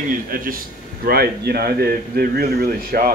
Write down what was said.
Are just great, you know, they're really, really sharp.